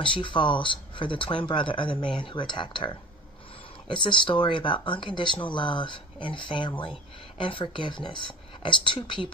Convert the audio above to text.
When she falls for the twin brother of the man who attacked her. It's a story about unconditional love and family and forgiveness as two people.